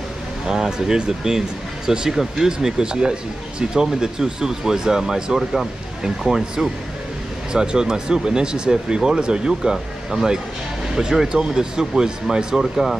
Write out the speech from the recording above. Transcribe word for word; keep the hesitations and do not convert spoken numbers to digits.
Ah, so here's the beans. So she confused me because she, she, she told me the two soups was uh, mazorca and corn soup. So I chose my soup, and then she said frijoles or yuca. I'm like, but you already told me the soup was mazorca.